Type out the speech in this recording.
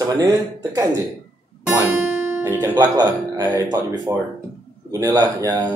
Mana? Tekan je. One. And you can pluck lah. I taught you before. Gunalah yang.